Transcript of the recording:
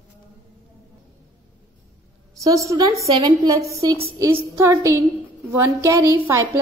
So students, 7 plus 6 is 13, 1 carry, 5 plus